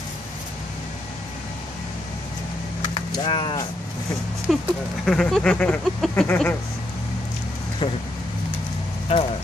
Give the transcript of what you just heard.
Ah.